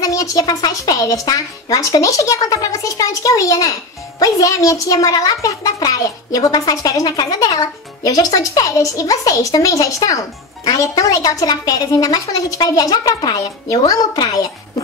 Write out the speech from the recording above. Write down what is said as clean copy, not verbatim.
Da minha tia passar as férias, tá? Eu acho que eu nem cheguei a contar pra vocês pra onde que eu ia, né? Pois é, minha tia mora lá perto da praia e eu vou passar as férias na casa dela. Eu já estou de férias, e vocês também já estão? Ai, é tão legal tirar férias, ainda mais quando a gente vai viajar pra praia. Eu amo praia.